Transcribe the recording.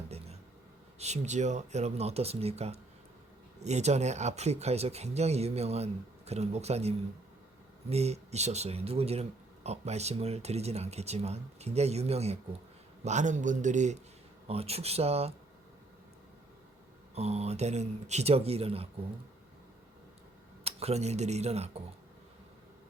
되면. 심지어 여러분 어떻습니까? 예전에 아프리카에서 굉장히 유명한 그런 목사님이 있었어요. 누군지는 말씀을 드리진 않겠지만 굉장히 유명했고 많은 분들이 축사 되는 기적이 일어났고 그런 일들이 일어났고.